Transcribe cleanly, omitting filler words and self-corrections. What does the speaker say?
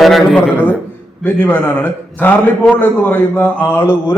പറഞ്ഞത് Benny ബെഹനാനാണ്. Charlie Paul എന്ന് പറയുന്ന ആള് ഒരു